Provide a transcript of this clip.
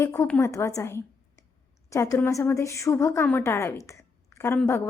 हे खूप महत्त्वाचं आहे. चातुर्मासामध्ये शुभ कामं टाळावीत, कारण भगवान.